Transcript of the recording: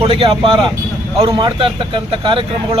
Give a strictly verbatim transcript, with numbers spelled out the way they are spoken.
ಕೊಡುಗೆ ಅಪಾರ. ಅವರು ಮಾಡ್ತಾ ಇರ್ತಕ್ಕಂಥ ಕಾರ್ಯಕ್ರಮಗಳು.